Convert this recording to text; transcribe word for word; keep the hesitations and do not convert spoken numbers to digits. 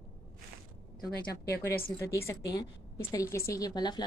तो गाइस आप डेकोरेशन तो देख सकते हैं इस तरीके से ये वाला फ्लावर।